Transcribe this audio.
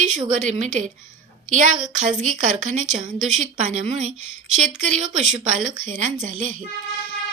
Sugar limited या खाजगी कारखान्याच्या दूषित पाण्यामुळे शेतकरी व पशुपालक हैराण झाले आहेत.